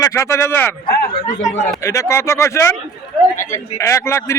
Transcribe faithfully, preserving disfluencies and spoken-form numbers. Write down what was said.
লাখ সাতাশ হাজার। এটা কত কইছেন? এক লাখ তিরিশ।